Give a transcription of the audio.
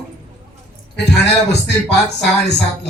हे ठाण्याला बसतील 5, 6 आणि 7ला.